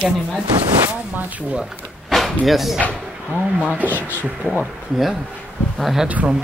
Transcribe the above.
Can imagine how much work. Yes. And how much support. Yeah. I had from.